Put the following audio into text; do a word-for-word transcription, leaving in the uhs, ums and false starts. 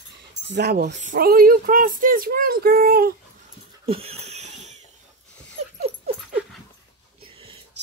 Says, I will throw you across this room, girl.